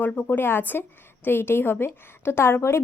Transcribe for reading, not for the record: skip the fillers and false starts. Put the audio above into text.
অল্প করে আছে, তো এইটাই হবে। তো তারপরে।